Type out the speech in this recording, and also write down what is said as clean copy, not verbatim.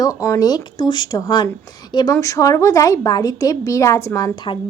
অনেক তুষ্ট হন এবং সর্বদাই বাড়িতে বিরাজমান থাকবে।